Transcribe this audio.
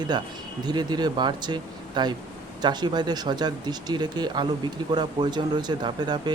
ধীরে ধীরে বাড়ছে। তাই চাষি ভাইদের সজাগ দৃষ্টি রেখে আলু বিক্রি করা প্রয়োজন রয়েছে ধাপে ধাপে।